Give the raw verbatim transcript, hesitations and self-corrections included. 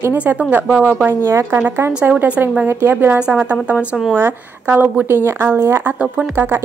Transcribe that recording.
Ini saya tuh nggak bawa banyak karena kan saya udah sering banget ya bilang sama teman-teman semua kalau budenya Alia ataupun kakak.